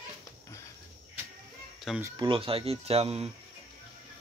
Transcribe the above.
Jam 10 saiki jam.